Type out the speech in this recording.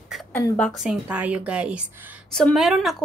Unboxing tayo, guys. So, meron ako.